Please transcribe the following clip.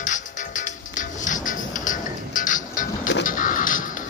(no speech)